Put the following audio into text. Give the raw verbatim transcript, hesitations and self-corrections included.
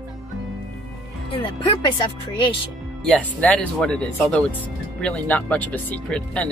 And the purpose of creation. Yes, that is what it is, although it's really not much of a secret, and